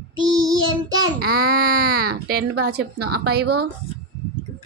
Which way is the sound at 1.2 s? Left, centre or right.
Right.